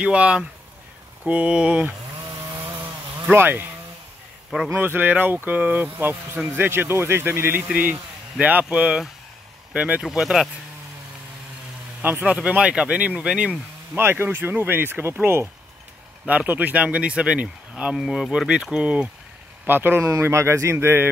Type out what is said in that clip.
Ziua cu ploaie. Prognozele erau că sunt 10-20 de mililitri de apă pe metru pătrat. Am sunat-o pe Maica, venim, nu venim? Maică, nu știu, nu veniți, că vă plouă. Dar totuși ne-am gândit să venim. Am vorbit cu patronul unui magazin de